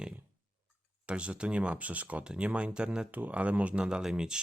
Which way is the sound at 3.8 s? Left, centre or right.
Centre.